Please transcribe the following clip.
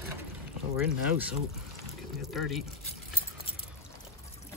Well, we're in now, so getting get dirty.